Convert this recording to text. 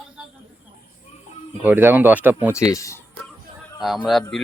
ঘড়িতে এখন 10টা 25। আমরা।